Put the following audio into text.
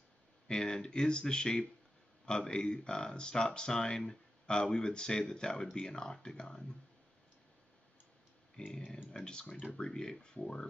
And is the shape of a stop sign, we would say that that would be an octagon. And I'm just going to abbreviate for